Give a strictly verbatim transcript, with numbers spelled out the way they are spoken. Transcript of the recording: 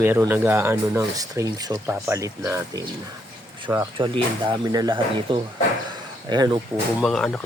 Meron nag-aano ng strain, so papalit natin. So actually, ang dami na lahat nito. Ayan o, puro mga anak.